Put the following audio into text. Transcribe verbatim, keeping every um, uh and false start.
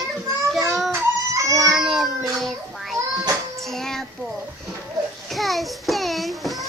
You don't want to live like the devil, because then.